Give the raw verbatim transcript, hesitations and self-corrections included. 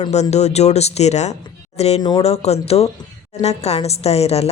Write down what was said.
ಬಂದು ಜೋಡಿಸ್ತೀರ, ಆದರೆ ನೋಡೋಕ್ಕಂತೂ ಚೆನ್ನಾಗಿ ಕಾಣಿಸ್ತಾ ಇರಲ್ಲ.